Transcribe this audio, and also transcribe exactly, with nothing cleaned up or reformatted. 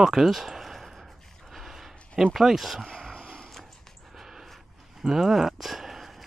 Markers in place. Now that